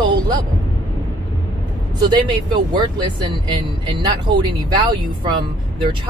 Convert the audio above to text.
Soul level. So they may feel worthless and not hold any value from their